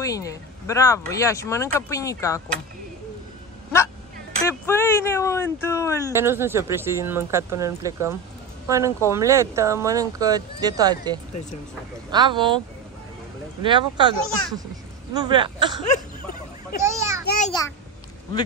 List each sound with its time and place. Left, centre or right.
0.0 s speech: centre
4.5 s speech: centre
6.1 s speech: centre
16.8 s children playing: centre
17.5 s speech: centre